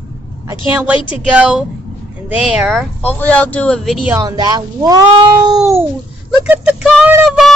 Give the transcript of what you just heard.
I can't wait to go there. Hopefully I'll do a video on that. Whoa! Look at the carnival!